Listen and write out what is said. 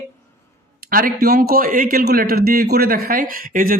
আরেকটি অঙ্ক এই ক্যালকুলেটর দিয়ে করে দেখাই। এই যে।